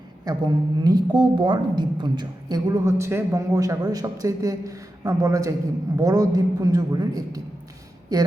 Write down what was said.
এবং নিকোবর দ্বীপপুঞ্জ। এগুলো হচ্ছে বঙ্গোপসাগরের সবচাইতে বলা যায় কি বড় দ্বীপপুঞ্জগুলির একটি। এর